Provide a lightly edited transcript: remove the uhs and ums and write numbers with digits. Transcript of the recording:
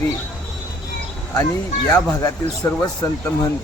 आणि या भागातील सर्व संत महंत.